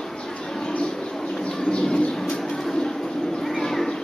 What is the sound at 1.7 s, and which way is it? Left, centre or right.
Bird, left.